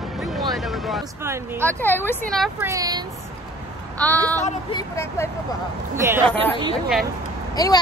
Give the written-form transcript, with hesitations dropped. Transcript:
We won though, regardless. It was funny. Okay, we're seeing our friends. We saw the people that play football. Yeah. Okay. Anyway.